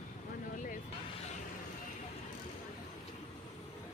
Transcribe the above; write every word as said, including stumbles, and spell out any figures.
Mwana.